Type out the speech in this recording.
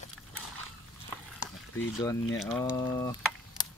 A tui dawn nia aw.